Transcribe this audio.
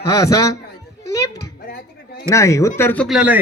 हा, सांग. लिफ्ट. नाही, उत्तर चुकलेलं आहे.